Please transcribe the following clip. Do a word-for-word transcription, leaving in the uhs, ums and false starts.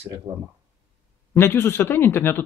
Reklama. Net jūsų svetainė internetu.